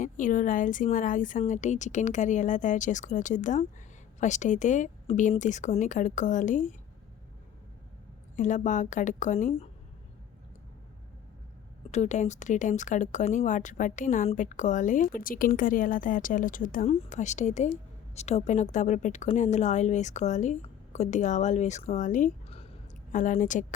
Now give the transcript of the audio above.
ఈరోజు రాయలసీమ రాగి సంగటి చికెన్ కర్రీ ఎలా తయారు చేసుకోవాలో చూద్దాం. ఫస్ట్ అయితే బియ్యం తీసుకొని కడుక్కోవాలి. ఇలా బాగా కడుక్కొని 2 టైమ్స్ 3 టైమ్స్ కడుక్కొని వాటర్ పట్టి నానబెట్టుకోవాలి. ఇప్పుడు చికెన్ కర్రీ ఎలా తయారు చేయాలో చూద్దాం. ఫస్ట్ అయితే స్టవ్ పైన ఒక దబర పెట్టుకొని అందులో ఆయిల్ వేసుకోవాలి. కొద్దిగా ఆవాలు వేసుకోవాలి. అలానే చెక్క.